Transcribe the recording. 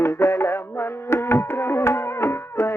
మంగళమంత్రం.